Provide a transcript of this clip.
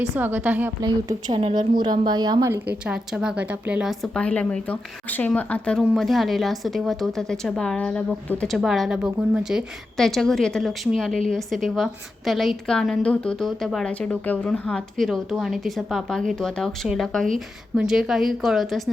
स्वागत आहे आपल्या यूट्यूब चॅनलवर. मुरांबा या मालिकेच्या आजच्या भागात आपल्याला असं पाहायला मिळतं, अक्षय मग आता रूममध्ये आलेला असतो तेव्हा तो आता त्याच्या बाळाला बघतो. त्याच्या बाळाला बघून म्हणजे त्याच्या घरी आता लक्ष्मी आलेली असते तेव्हा त्याला इतका आनंद होतो, तो त्या बाळाच्या डोक्यावरून हात फिरवतो आणि तिचा पापा घेतो. आता अक्षयला काही म्हणजे काही कळतच.